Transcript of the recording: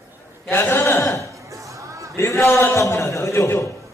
કે છે ને? બીવડાવે તમને, જોજો.